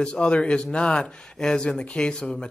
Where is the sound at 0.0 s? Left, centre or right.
Left.